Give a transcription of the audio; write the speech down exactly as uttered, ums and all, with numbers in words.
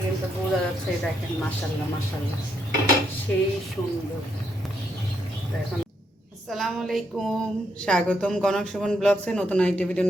কিন্তু বোঝা যাচ্ছে, দেখেন মাশাল্লাহ মাশাল্লাহ সেই সুন্দর। এখন আসসালামু আলাইকুম, স্বাগতম কনক শোভন ব্লগসে নতুন একটি ভিডিও।